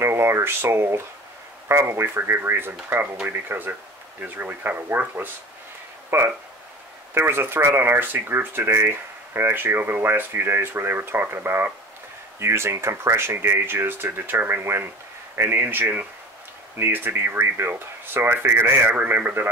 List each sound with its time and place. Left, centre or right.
0.0 s speech: right
18.9 s speech: right